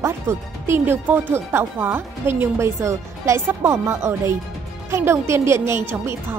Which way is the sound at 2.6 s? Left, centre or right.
Right.